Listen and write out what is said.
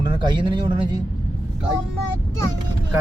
കൈ എന്തിനാ ചൂണ്ടണ?